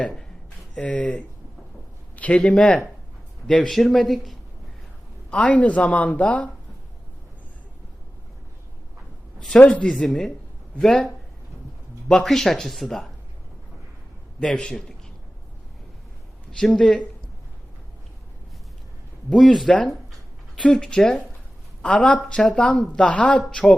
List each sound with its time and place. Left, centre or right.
0.8 s a woman's voice: centre
5.3 s a woman's voice: centre
9.5 s a woman's voice: centre
9.9 s a woman's voice: centre
14.3 s a woman's voice: centre
16.5 s a woman's voice: centre
19.3 s a woman's voice: centre